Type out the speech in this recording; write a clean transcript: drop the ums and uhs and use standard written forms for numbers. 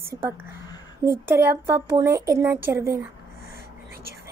Все пак ни трябва поне една червена. Една червена.